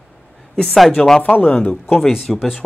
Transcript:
E sai de lá falando, convenci o pessoal.